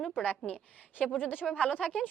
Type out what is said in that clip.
Product নিয়ে। সে পর্যন্ত সবাই ভালো থাকেন।